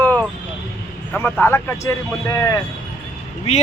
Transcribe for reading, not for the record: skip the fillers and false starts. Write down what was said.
ನಮ್ಮ ತಾಲೂಕು ಕಚೇರಿ ಮುಂದೆ.